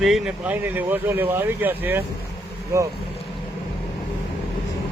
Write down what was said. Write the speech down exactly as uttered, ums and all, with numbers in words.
ને ફાઇનલી ઓઝો લેવા આવી ગયા છે. જો.